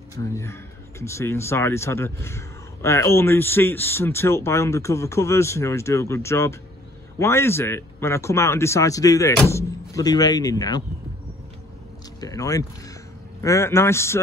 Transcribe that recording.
And you can see inside it's had all new seats and tilt by Undercover Covers. You always do a good job. Why is it when I come out and decide to do this, bloody raining now? Bit annoying. Nice.